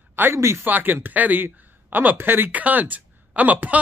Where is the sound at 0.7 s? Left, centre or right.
Right.